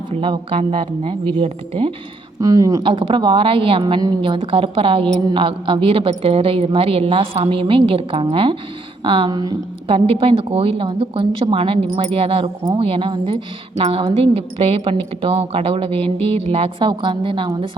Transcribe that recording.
ஃபுல்லாக உட்காந்தா இருந்தேன் வீடியோ எடுத்துகிட்டு. அதுக்கப்புறம் வாராகி அம்மன், இங்கே வந்து கருப்பராயன், வீரபத்திரர், இது மாதிரி எல்லா சாமியுமே இங்கே இருக்காங்க. கண்டிப்பாக இந்த கோயிலில் வந்து கொஞ்சம் மன நிம்மதியாக தான் இருக்கும். ஏன்னா வந்து நாங்கள் வந்து இங்கே ப்ரே பண்ணிக்கிட்டோம், கடவுளை வேண்டி ரிலாக்ஸாக உட்காந்து நாங்கள் வந்து.